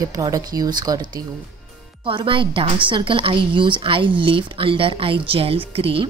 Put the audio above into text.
Product use करती हूँ। For my dark circle I use eye lift under eye gel cream.